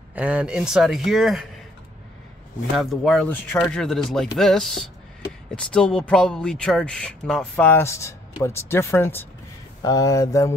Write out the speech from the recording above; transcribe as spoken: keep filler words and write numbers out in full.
And inside of here, we have the wireless charger that is like this. It still will probably charge not fast, but it's different uh, than we.